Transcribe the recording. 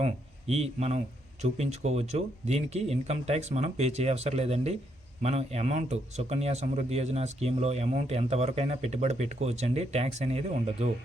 ఈ మనం చూపించుకోవచ్చు. దీనికి ఇన్కమ్ ట్యాక్స్ మనం పే చేయవసరం లేదండి. మనం అమౌంట్ సుకన్య సమృద్ధి యోజన స్కీమ్లో అమౌంట్ ఎంతవరకైనా పెట్టుబడి పెట్టుకోవచ్చండి, ట్యాక్స్ అనేది ఉండదు.